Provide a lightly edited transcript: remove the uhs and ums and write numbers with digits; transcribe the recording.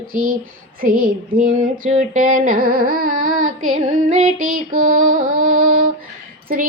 సిద్ధించుట నాకెన్నటికో. Shri.